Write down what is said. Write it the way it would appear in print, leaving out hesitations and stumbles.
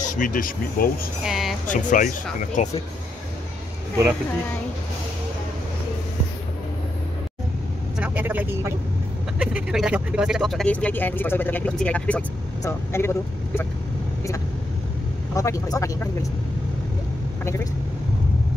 Swedish meatballs, some fries and a coffee. Bon appetit. Bye. So now we enter the VIP parking. Because there's two options, that is VIP and resort. So the VIP because we see resort. So and we go to resort. All parking, all parking, parking. Adventure first.